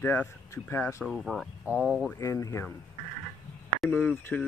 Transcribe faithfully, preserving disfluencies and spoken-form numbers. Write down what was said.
Death to pass over all in him. We move to